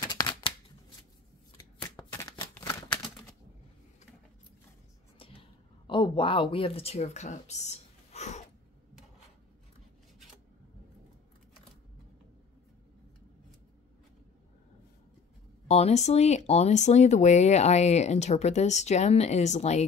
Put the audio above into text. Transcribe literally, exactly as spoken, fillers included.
Oh, wow. We have the Two of Cups. Honestly, honestly, the way I interpret this, Gem, is like,